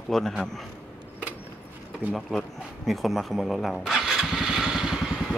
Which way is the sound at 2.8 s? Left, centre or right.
Centre.